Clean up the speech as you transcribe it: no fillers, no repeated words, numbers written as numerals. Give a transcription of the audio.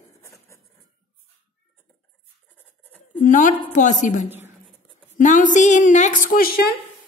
Not possible. Now see in next question.